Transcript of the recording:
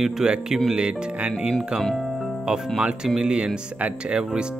To accumulate an income of multi-millions at every